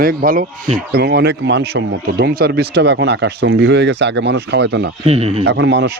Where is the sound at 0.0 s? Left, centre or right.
Right.